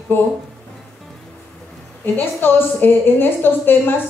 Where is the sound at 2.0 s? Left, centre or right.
Left.